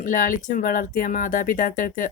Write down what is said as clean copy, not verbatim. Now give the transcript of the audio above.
ലാളിച്ചും വളർത്തിയ മാതാപിതാക്കൾക്ക്.